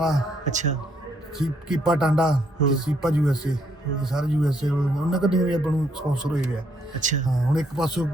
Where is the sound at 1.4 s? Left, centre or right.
Centre.